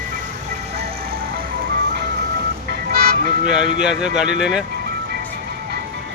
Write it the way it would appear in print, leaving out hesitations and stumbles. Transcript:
અમિતભાઈ આવી ગયા છે ગાડી લઈને.